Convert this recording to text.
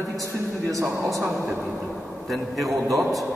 Allerdings finden wir es auch außerhalb der Bibel, denn Herodot